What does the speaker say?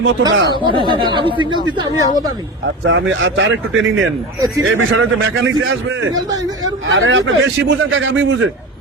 মতো না। আমি সিগন্যাল দিতে আমি আমার জানি। আচ্ছা, আমি আচ্ছা আর একটু ট্রেনিং নেন। এই বিষয়টা যে মেকানিক আসবে। সিগন্যালটা আরে আপনি বেশি বুঝেন কাকা, আমি বুঝে।